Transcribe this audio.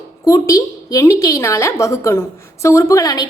கூட்டி எண்ணிக்கையினால் வகுக்கணும். ஸோ உறுப்புகள் அனைத்து.